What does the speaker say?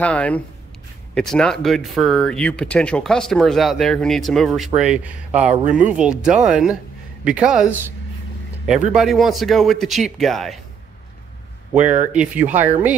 Time, it's not good for you potential customers out there who need some overspray removal done, because everybody wants to go with the cheap guy. Where if you hire me,